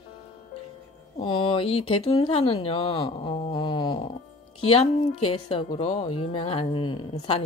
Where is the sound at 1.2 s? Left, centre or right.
Centre.